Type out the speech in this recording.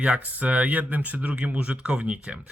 Jak z jednym czy drugim użytkownikiem.